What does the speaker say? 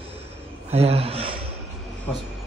Aya.